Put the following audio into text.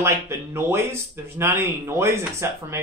Like the noise, there's not any noise except for maybe